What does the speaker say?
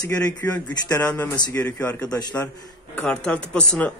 Gerekiyor. Güç denenmemesi gerekiyor arkadaşlar. Kartel tıpasını